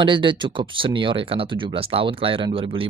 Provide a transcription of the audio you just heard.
Dia cukup senior ya karena 17 tahun, kelahiran 2005.